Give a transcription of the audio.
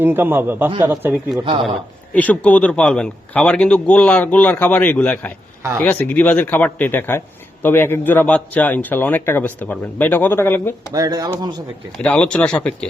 Income হবে, বাচ্চা টাচ্চা বিক্রি করতে পারবেন। এইসব কবুতর পালবেন, খাবার কিন্তু গোল্লার গোল্লার খাবার এগুলা খায়, ঠিক আছে, গিরিবাজের খাবারটা এটা খায়। তবে এক এক জোড়া বাচ্চা ইনশাল্লাহ অনেক টাকা বেচতে পারবেন। ভাই এটা কত টাকা লাগবে? ভাই এটা আলোচনা সাপেক্ষে। এটা আলোচনা সাপেক্ষে।